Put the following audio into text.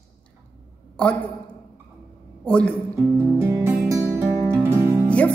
Olho, olho.